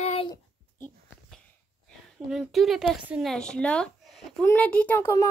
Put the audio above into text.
Donc tous les personnages là, vous me le dites en commentaire.